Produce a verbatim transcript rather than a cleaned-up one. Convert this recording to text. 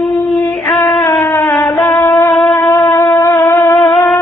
آلاء.